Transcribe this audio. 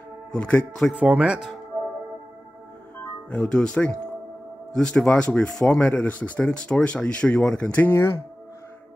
We're going to click format, and it'll do its thing. This device will be formatted as extended storage. Are you sure you want to continue?